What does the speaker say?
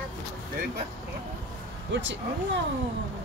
내릴 거야? 옳지. 우와.